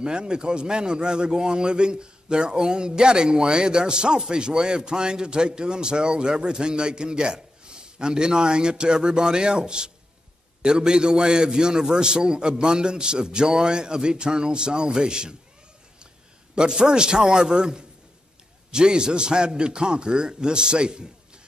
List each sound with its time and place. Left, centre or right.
0.0 s a man's voice: right
16.5 s a man's voice: centre